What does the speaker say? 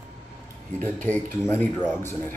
He did take too many drugs, and it